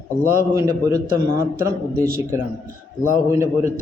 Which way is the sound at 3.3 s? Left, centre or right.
Centre.